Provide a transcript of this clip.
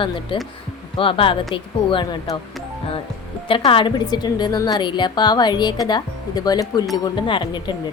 വന്നിട്ട് അപ്പോൾ ആ ഭാഗത്തേക്ക് പോവുകയാണ് കേട്ടോ. ഇത്ര കാട് പിടിച്ചിട്ടുണ്ട് എന്നൊന്നും അറിയില്ല. അപ്പോൾ ആ വഴിയൊക്കെ ഇതാ ഇതുപോലെ പുല്ലുകൊണ്ട് നിറഞ്ഞിട്ടുണ്ട്.